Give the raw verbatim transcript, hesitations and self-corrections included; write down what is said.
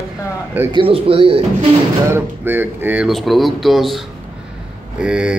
¿Qué nos puede indicar de eh, los productos? Eh,